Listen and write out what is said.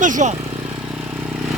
Şu an.